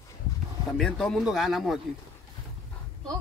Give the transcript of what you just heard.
También todo el mundo ganamos aquí.